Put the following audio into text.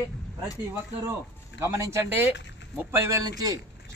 ప్రతి ఒక్కరూ గమనించండి. 30,000 నుంచి.